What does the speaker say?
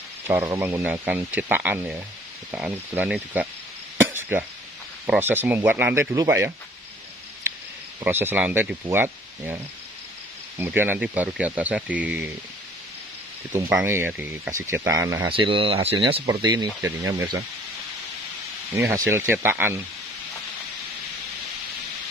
Cor menggunakan cetakan ya. Cetakan kebetulan ini juga sudah proses membuat lantai dulu Pak ya. Proses lantai dibuat ya. Kemudian nanti baru di atasnya ditumpangi ya, dikasih cetakan. Nah, hasilnya seperti ini jadinya pemirsa. Ini hasil cetakan.